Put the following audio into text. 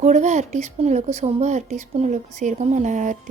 கூடவே 1/2 டீஸ்பூன் அளவுக்கு சோம்பு, 1/2 டீஸ்பூன் அளவுக்கு சீரகம், 1/2.